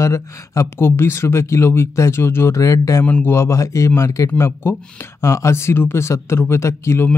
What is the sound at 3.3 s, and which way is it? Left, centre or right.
Speech, left.